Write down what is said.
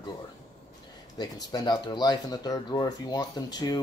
Drawer. They can spend out their life in the third drawer if you want them to.